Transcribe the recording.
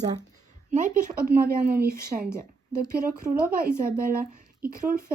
Najpierw odmawiano mi wszędzie. Dopiero królowa Izabela i król.